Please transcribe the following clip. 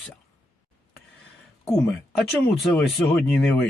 Куме, а чому це ви сьогодні не